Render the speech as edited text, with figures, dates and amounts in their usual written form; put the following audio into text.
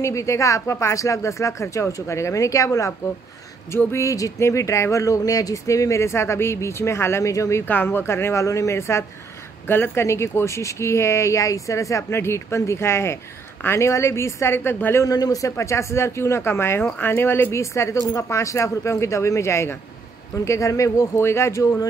नहीं बीतेगा, आपका 5 लाख 10 लाख खर्चा हो चुका रहेगा। मैंने क्या बोला आपको, जो भी जितने भी ड्राइवर लोग ने या जिसने भी मेरे साथ अभी बीच में हाल में जो भी काम करने वालों ने मेरे साथ गलत करने की कोशिश की है या इस तरह से अपना ढीठपन दिखाया है, आने वाले 20 तारीख तक भले उन्होंने मुझसे 50,000 क्यों ना कमाए हो, आने वाले 20 तारीख तक उनका 5 लाख रुपए उनके दवे में जाएगा, उनके घर में वो होएगा जो उन्होंने।